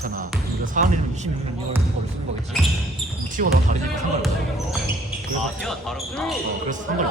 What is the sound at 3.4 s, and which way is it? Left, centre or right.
Speech, right.